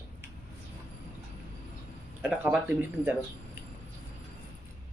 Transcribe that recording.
একটা খাবার টেবিল কিনতে হবে।